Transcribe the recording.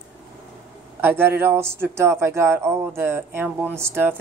I got it all stripped off. I got all of the emblem stuff.